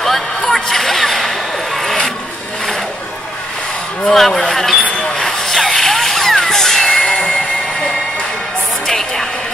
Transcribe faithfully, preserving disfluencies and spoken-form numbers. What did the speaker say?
Unfortunate! Flower petals shall stay down.